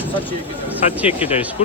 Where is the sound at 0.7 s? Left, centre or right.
Centre.